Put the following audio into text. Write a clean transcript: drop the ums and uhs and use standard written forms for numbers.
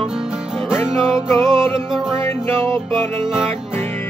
There ain't no gold and there ain't nobody like me.